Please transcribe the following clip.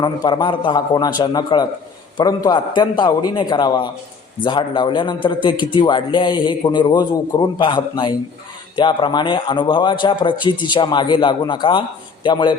म्हणून परमार्थ हा कोणाच्या नकळत परंतु अत्यंत आवडीने करावा. झाड लावल्यानंतर ते किती वाढले आहे हे कोणी रोज उकरून पाहत नाही. त्याप्रमाणे अनुभवाच्या प्रचितीच्या मागे लागू नका. त्यामुळे.